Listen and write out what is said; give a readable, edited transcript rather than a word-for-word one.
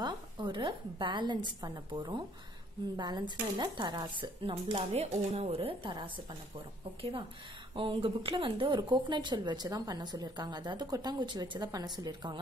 ஒரு பேலன்ஸ் பண்ண போகிறோம். பேலன்ஸ்னா என்ன? தராசு. நம்மளாவே ஓனாக ஒரு தராசு பண்ண போகிறோம். ஓகேவா? உங்கள் புக்கில் வந்து ஒரு கோகனட் ஷெல் வச்சு தான் பண்ண சொல்லியிருக்காங்க. அதாவது கொட்டாங்குச்சி வச்சு தான் பண்ண சொல்லியிருக்காங்க.